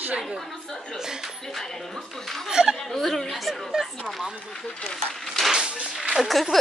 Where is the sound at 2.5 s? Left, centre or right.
Centre.